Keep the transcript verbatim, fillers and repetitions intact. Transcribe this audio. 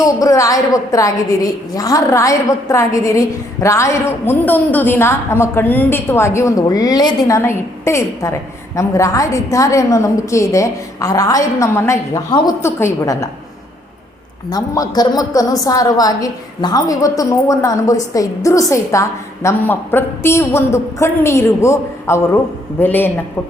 ಒಬ್ಬರು ರಾಯರ ಭಕ್ತರಾಗಿದ್ದೀರಿ, ಯಾರು ರಾಯರ ಭಕ್ತರಾಗಿದ್ದೀರಿ, ರಾಯರು ಮುಂದೊಂದು ದಿನ ನಮ್ಮ ಖಂಡಿತವಾಗಿ ಒಂದು ಒಳ್ಳೆಯ ದಿನನ ಇಟ್ಟೇ ಇರ್ತಾರೆ. ನಮ್ಗೆ ರಾಯರಿದ್ದಾರೆ ಅನ್ನೋ ನಂಬಿಕೆ ಇದೆ. ಆ ರಾಯರು ನಮ್ಮನ್ನು ಯಾವತ್ತೂ ಕೈ ಬಿಡಲ್ಲ. ನಮ್ಮ ಕರ್ಮಕ್ಕನುಸಾರವಾಗಿ ನಾವಿವತ್ತು ನೋವನ್ನು ಅನುಭವಿಸ್ತಾ ಇದ್ದರೂ ಸಹಿತ ನಮ್ಮ ಪ್ರತಿ ಒಂದು ಕಣ್ಣೀರಿಗೂ ಅವರು ಬೆಲೆಯನ್ನು ಕೊಟ್ಟು.